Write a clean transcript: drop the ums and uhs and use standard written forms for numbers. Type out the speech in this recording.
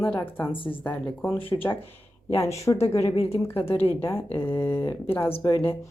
Sizlerle konuşacak. Yani şurada görebildiğim kadarıyla biraz böyle.